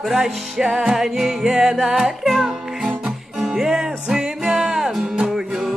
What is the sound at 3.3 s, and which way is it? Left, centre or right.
Music, centre.